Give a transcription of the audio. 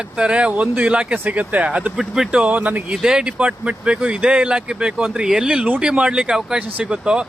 ಆಗ್ತಾರೆ, ಒಂದು ಇಲಾಖೆ ಸಿಗುತ್ತೆ. ಅದು ಬಿಟ್ಬಿಟ್ಟು ನನಗೆ ಇದೇ ಡಿಪಾರ್ಟ್ಮೆಂಟ್ ಬೇಕು, ಇದೇ ಇಲಾಖೆ ಬೇಕು ಅಂದ್ರೆ ಎಲ್ಲಿ ಲೂಟಿ ಮಾಡ್ಲಿಕ್ಕೆ ಅವಕಾಶ ಸಿಗುತ್ತೋ.